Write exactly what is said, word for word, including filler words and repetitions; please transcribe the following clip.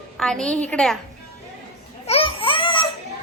आणि इकडे या.